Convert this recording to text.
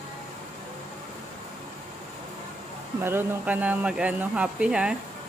Marunong ka na mag-ano, happy ha?